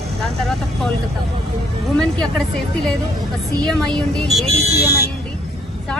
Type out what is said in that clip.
దాని తర్వాత కోల్కతా. ఉమెన్కి అక్కడ సేఫ్టీ లేదు. ఒక సీఎం అయ్యుండి, లేడీ సీఎం అయ్యుండి.